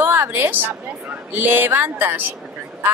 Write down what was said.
Lo abres, levantas.